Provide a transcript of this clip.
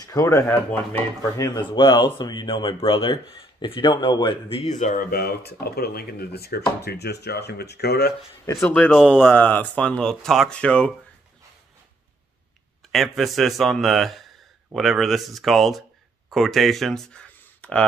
Jakoda had one made for him as well. Some of you know my brother. If you don't know what these are about, I'll put a link in the description to Just Joshing with Jakoda. It's a little fun little talk show. Emphasis on the whatever this is called, quotations.